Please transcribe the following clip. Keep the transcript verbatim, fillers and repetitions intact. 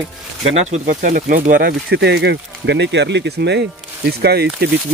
गन्ना शोध परिषद लखनऊ द्वारा विकसित एक गन्ने की अर्ली किस्म है। इसका इसके बीच।